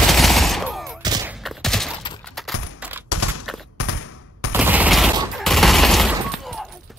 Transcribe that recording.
(no speech)